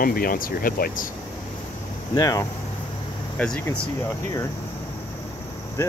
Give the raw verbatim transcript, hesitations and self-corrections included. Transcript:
Ambiance of your headlights. Now, as you can see out here,